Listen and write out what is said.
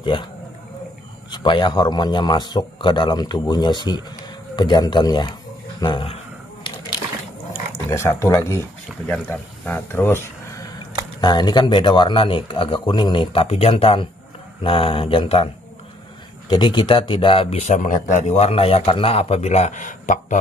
Ya, supaya hormonnya masuk ke dalam tubuhnya si pejantan ya. Nah, tinggal satu lagi si pejantan. Nah, terus, nah ini kan beda warna nih, agak kuning nih, tapi jantan. Nah, jantan. Jadi kita tidak bisa melihat dari warna ya, karena apabila faktor